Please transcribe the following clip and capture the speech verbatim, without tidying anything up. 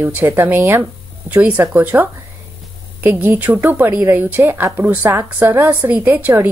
છે. તમે અહીંયા જોઈ શકો છો કે ઘી છૂટું પડી રહ્યું છે. આપણું શાક સરસ રીતે ચડી.